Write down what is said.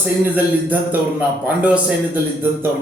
ಸೈನ್ಯದಲ್ಲಿದ್ದಂಥವ್ರನ್ನ, Pandava ಸೈನ್ಯದಲ್ಲಿದ್ದಂಥವ್ರನ್ನ.